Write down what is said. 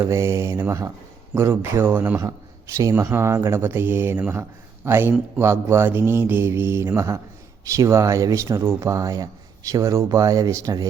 ಗುರವೇ ನಮಃ. ಗುರುಭ್ಯೋ ನಮಃ. ಶ್ರೀ ಮಹಾಗಣಪತಯೇ ನಮಃ. ಐಂ ವಾಗ್ವಾದಿನಿ ದೇವಿ ನಮಃ. ಶಿವಾಯ ವಿಷ್ಣುರೂಪಾಯ ಶಿವರೂಪಾಯ ವಿಷ್ಣವೇ.